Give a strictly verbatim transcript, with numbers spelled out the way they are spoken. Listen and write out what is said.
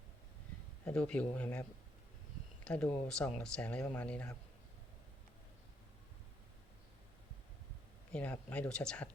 ถ้าดูผิวเห็นไหมครับ ถ้าดูส่องกับแสงอะไรประมาณนี้นะครับ นี่นะครับ ให้ดูชัดๆ